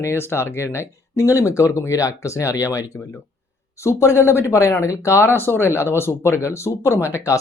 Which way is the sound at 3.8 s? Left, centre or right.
Left.